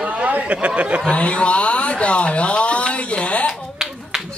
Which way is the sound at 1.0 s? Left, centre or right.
Left.